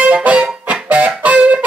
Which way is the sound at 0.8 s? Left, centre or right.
Right.